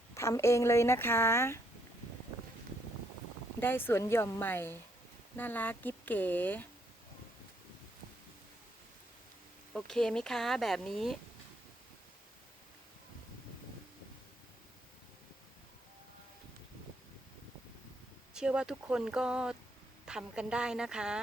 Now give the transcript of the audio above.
ทำเองเลยนะคะ ได้สวนหย่อมใหม่ น่ารักกิ๊บเก๋ โอเคไหมคะแบบนี้ เชื่อว่าทุกคนก็ทำกันได้นะคะ